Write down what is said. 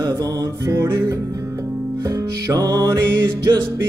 On 40, Shawnee's just